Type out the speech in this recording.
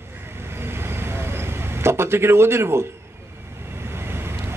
ಪತ್ರಿಕೆ ಓದಿರ್ಬೋದು.